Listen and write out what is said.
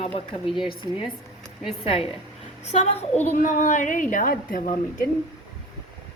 Bakabilirsiniz vesaire. Sabah olumlamalarıyla devam edin.